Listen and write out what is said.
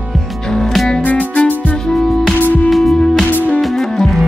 (no speech)